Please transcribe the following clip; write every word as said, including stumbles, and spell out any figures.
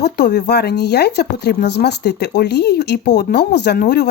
Готові варені яйця потрібно змастити олією і по одному занурювати.